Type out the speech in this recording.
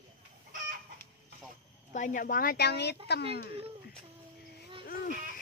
Banyak banget yang hitam.